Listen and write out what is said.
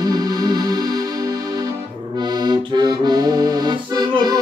Rote Rosen.